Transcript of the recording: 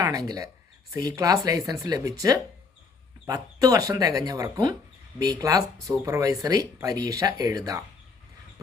ആണെങ്കിൽ C class licence ലഭിച്ച് 10 വർഷം തികഞ്ഞവർക്കും B class supervisory പരീക്ഷ എഴുതാം.